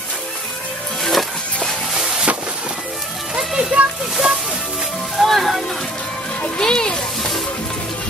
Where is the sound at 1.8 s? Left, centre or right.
Centre.